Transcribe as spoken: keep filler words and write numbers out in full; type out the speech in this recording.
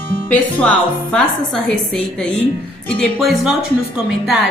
Pessoal, faça essa receita aí e depois volte nos comentários.